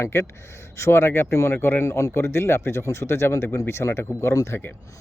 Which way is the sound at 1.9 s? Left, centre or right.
Left.